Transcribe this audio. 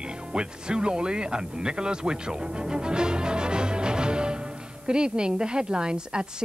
With Sue Lawley and Nicholas Witchell. Good evening. The headlines at